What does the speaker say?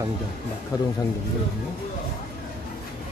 상점, 마카롱 상점도 있네요.